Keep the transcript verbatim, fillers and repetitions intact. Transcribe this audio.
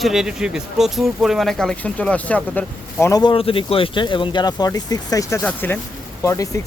Ready three piece প্রচুর পরিমাণে collection চলে আসছে আপনাদের অনবরত রিকোয়েস্টের। এবং যারা ফর্টি সিক্স সাইজটা চাচ্ছিলেন, ফর্টি সিক্স।